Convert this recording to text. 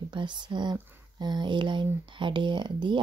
පිටිපස්ස A line හැඩයදී.